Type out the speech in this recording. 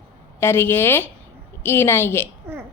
ಯಾರಿಗೆ? ಈ ನಾಯಿಗೆ.